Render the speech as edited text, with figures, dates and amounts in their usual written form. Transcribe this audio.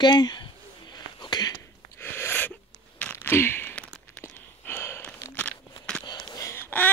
Okay. Okay.